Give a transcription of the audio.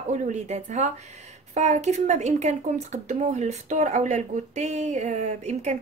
ولوليداتها. فكيف ما بامكانكم تقدموه للفطور او لل goûter، بامكانكم.